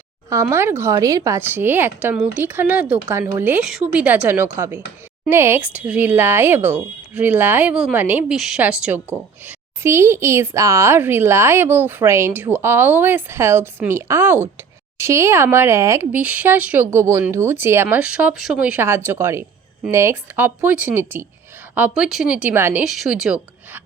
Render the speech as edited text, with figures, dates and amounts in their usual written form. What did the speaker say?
আমার ঘরের পাশে একটা মুদিখানার দোকান হলে সুবিধাজনক হবে। Next, reliable. Reliable মানে বিশ্বাসযোগ্য। She is a reliable friend who always helps me out. সে আমার এক বিশ্বাসযোগ্য বন্ধু, যে আমার সব সময় সাহায্য করে। Next, opportunity. Opportunity মানে সুযোগ।